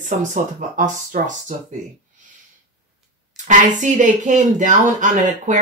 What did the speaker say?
Some sort of a catastrophe. I see they came down on an Aquarius.